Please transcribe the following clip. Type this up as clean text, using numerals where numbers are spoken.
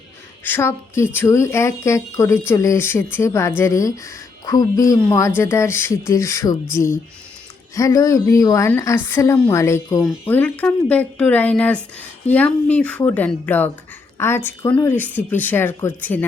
সব কিছুই এক এক করে চলে এসেছে বাজারে। খুবই মজাদার শীতের সবজি। হ্যালো এভরিওয়ান, আসসালামু আলাইকুম। Welcome back to Raina's yummy food and blog. আজ কোনো রেসিপি শেয়ার করছি না।